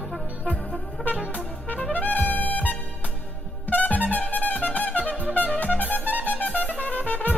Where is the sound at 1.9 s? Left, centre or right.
Left.